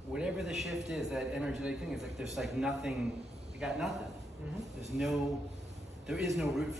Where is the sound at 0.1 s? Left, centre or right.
Centre.